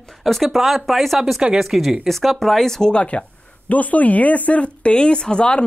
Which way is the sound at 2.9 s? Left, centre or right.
Left.